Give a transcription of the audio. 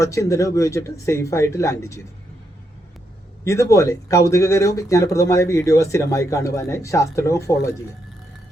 കുറച്ച് ഇന്ധനം ഉപയോഗിച്ചിട്ട് സേഫായിട്ട് ലാൻഡ് ചെയ്തു. ഇതുപോലെ കൗതുകകരവും വിജ്ഞാനപ്രദമായ വീഡിയോകൾ സ്ഥിരമായി കാണുവാനായി ശാസ്ത്രലോകം ഫോളോ ചെയ്യുക.